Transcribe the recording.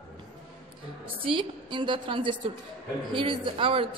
See in the transistor. Here is our